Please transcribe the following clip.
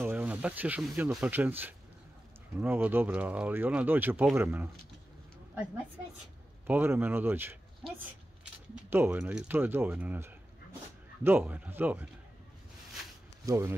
Ona, baciš jedno parčence. Mnogo dobra, ali ona dođe povremeno. Povremeno dođe. Dovoljno, to je dovoljno, ne. Dovoljno, dovoljno. Dovoljno.